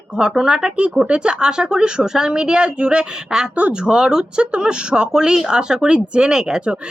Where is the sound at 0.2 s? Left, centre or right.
Centre.